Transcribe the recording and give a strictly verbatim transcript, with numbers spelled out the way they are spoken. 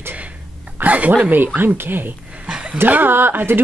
I don't want to mate. I'm gay. Duh. I have to do.